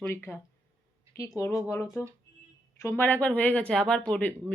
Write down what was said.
পরীক্ষা। কি করবো বলো তো? সোমবার একবার হয়ে গেছে, আবার।